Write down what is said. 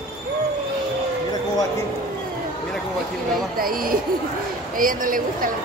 Mira cómo va aquí. Mira cómo va aquí mi mamá. Ahí. Ella no le gusta.